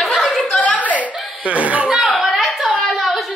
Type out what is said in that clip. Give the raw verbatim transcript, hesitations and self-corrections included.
Se quitó el hambre. No, when I told Aldo I was.